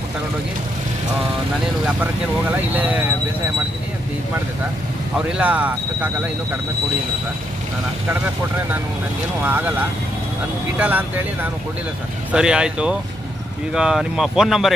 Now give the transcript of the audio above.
ತಗೊಂಡೋಗಿ ನಾನೇನು ವ್ಯಾಪಾರಕ್ಕೇನು ಹೋಗಲ್ಲ, ಇಲ್ಲೇ ಬೇಸಾಯ ಮಾಡ್ತೀನಿ ಅಂತ ಇದು ಮಾಡಿದೆ ಸರ್. ಅವರೆಲ್ಲ ಅಷ್ಟಕ್ಕಾಗಲ್ಲ, ಇನ್ನೂ ಕಡಿಮೆ ಕೊಡಿ ಅಂದರು ಸರ್. ನಾನು ಅಷ್ಟು ಕಡಿಮೆ ಕೊಟ್ಟರೆ ನನಗೇನು ಆಗಲ್ಲ, ನನ್ಗೆ ಗಿಟ್ಟಲ್ಲ ಅಂತೇಳಿ ನಾನು ಕೊಡಲಿಲ್ಲ ಸರ್. ಸರಿ ಆಯಿತು. ಈಗ ನಿಮ್ಮ ಫೋನ್ ನಂಬರ್.